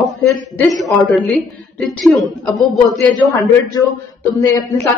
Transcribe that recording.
Of his disorderly retinue. अब वो बोलती है जो 100 जो तुमने अपने साथ।